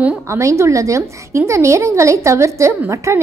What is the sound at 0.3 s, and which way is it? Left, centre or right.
A woman's voice, right.